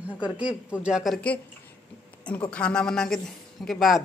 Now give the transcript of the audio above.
करके पूजा करके इनको खाना बना के बाद।